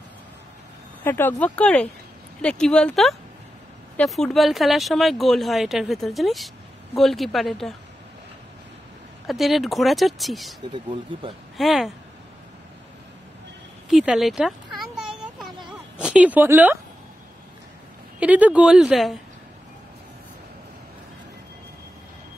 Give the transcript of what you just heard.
টকবক করে। এটা কি বলতো? এটা ফুটবল খেলার সময় গোল হয় এটার ভেতর, জানিস? গোলকিপার এটা। আর তুই এটা ঘোড়া চড়ছিস? এটা গোলকিপার? হ্যাঁ। কি তাহলে এটা? কি বলো? এটা তো গোল দেয়।